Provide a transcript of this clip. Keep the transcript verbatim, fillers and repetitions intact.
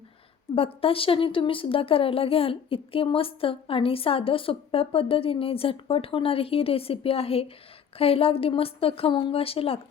बघता क्षणी तुम्ही सुद्धा करायला घ्याल इतके मस्त आणि साधं सोप्या पद्धतीने झटपट होणारी ही रेसिपी आहे. खायला अगदी मस्त खमंग असे लागतात.